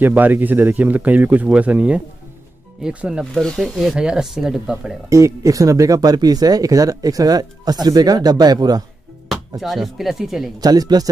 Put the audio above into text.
ये बारीकी से दे रखी है, मतलब कहीं भी कुछ वो ऐसा नहीं है। 190 रुपये, 1080 का डिब्बा पड़ेगा। 190 का पर पीस है, 1180 रुपये का डब्बा है पूरा। 40 प्लस ही चलेगी। 40 प्लस।